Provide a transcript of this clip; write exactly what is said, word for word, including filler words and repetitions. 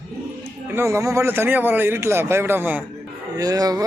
என்ன உங்கள் அம்மா பாட்டில் தனியாக போகிறாள் இருட்டில் பயப்படாம. ஏ.